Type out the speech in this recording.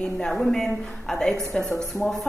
Women at the expense of small.